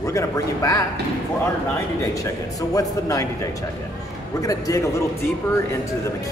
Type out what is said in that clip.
We're gonna bring you back for our 90-day check-in. So what's the 90-day check-in? We're gonna dig a little deeper into the